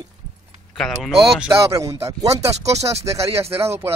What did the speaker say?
Cada uno. Octava pregunta. ¿Cuántas cosas dejarías de lado por